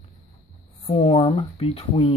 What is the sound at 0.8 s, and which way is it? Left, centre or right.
Speech, centre.